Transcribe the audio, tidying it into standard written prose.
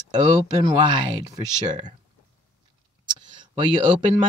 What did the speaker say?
Open wide for sure. Well, you opened my